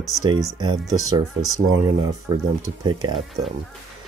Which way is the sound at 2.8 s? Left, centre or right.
Centre.